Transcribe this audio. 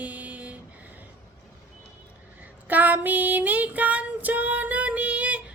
কামিনী কাঞ্চন নিয়ে।